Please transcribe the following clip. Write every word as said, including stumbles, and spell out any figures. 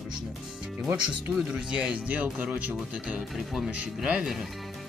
Вручную. И вот шестую, друзья, я сделал, короче, вот это при помощи гравера.